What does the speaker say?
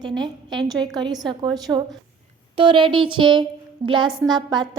તેને એન્જોય કરી શકો છો. તો રેડી છે ગ્લાસના પાત્ર.